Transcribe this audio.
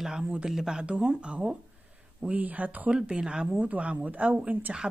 العمود اللي بعدهم اهو، وهدخل بين عمود وعمود، أو انت حابة.